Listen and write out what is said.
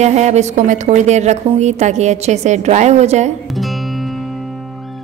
है। अब इसको मैं थोड़ी देर रखूँगी ताकि अच्छे से ड्राई हो जाए।